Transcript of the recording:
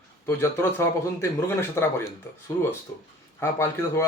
तो जत्रोत्सवापासून ते मृग नक्षत्रापर्यंत सुरू असतो. हा पालखीचा सोहळा.